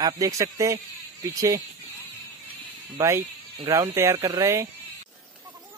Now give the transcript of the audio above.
आप देख सकते हैं पीछे भाई ग्राउंड तैयार कर रहे हैं।